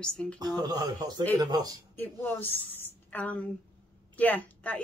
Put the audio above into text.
Was thinking of. I know, I was thinking of us. It was, yeah, that.